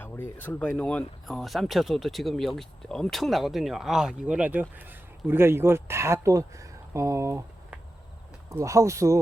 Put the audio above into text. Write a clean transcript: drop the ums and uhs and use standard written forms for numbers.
우리 솔바위 농원 쌈채소도 지금 여기 엄청나거든요. 아, 이걸 아주 우리가 이걸 다 또 그 하우스.